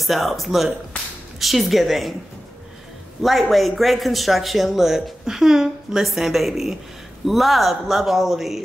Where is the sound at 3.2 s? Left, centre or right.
Centre.